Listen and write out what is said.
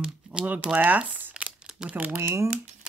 A little glass with a wing.